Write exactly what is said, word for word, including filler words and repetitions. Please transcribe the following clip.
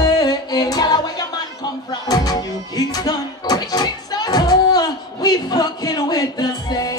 Tell her where your man come from. New Kingston. Which Kingston? Oh, we fucking with the same.